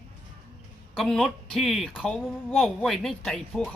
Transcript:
กำหนดที่เขาเว้าไว้ในใจผู้